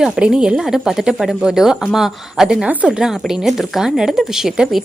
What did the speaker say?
அப்படின்னு எல்லாரும் பதட்டப்படும் போது அம்மா அதை நான் சொல்றேன் அப்படின்னு துர்கா நடந்த விஷயத்த வீட்டுல.